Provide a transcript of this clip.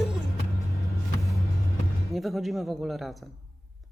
Nie wychodzimy w ogóle razem.